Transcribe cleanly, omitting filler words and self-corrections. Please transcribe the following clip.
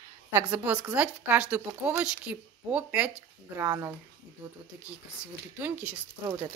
Так, забыла сказать, в каждой упаковочке по 5 гранул идут вот такие красивые петуньки. Сейчас открою вот эту.